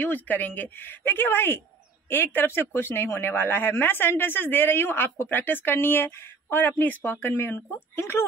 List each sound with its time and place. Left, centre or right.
0.0 s speech: left